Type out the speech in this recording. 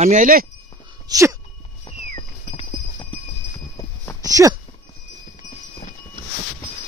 हामी अहिले।